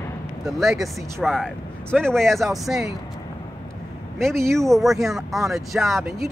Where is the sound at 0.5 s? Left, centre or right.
Centre.